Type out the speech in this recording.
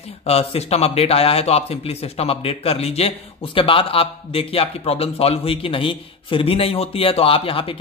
System update आया है, तो आप simply system update कर लीजिए। उसके बाद आप देखिए आपकी प्रॉब्लम सॉल्व हुई कि नहीं। फिर भी नहीं होती है तो आप यहाँ पे